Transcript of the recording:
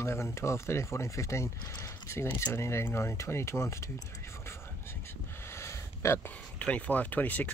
11, 12, 13, 14, 15, 16, 17, 18, 19, 20, 21, 22, 23, 4, 5, 6. About 25, 26.